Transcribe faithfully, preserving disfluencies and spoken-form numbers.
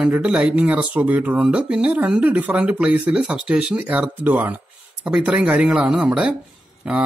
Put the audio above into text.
വേണ്ടിയിട്ട് lightning arrester ഉപയോഗിച്ചിട്ടുണ്ട്. പിന്നെ രണ്ട് ഡിഫറെന്റ് പ്ലേസിൽ സബ്സ്റ്റേഷൻ എർത്ത്ഡും ആണ്. അപ്പൊ ഇത്രയും കാര്യങ്ങളാണ് നമ്മുടെ.